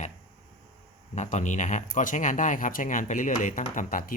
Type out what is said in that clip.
ณตอนนี้นะฮะ ก็ใช้งานได้ครับ ใช้งานไปเรื่อยๆเลยตั้งต่ำตัดที่